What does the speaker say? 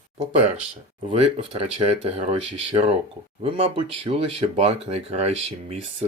По-перше, ви втрачаєте гроші щороку. Ви, мабуть, чули, що банк – найкраще місце.